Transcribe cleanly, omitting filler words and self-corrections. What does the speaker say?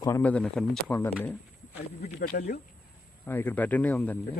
కొండ మీద కనిపించే కొండ అండి. ఇక్కడ బెటర్నే ఉందండి.